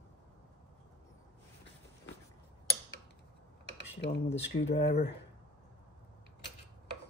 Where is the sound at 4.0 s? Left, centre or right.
Left.